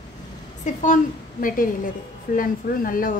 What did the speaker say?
Chiffon material இது. Full and full நல்ல.